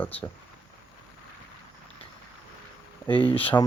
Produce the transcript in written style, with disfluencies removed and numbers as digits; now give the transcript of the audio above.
আছে। এই সামনে।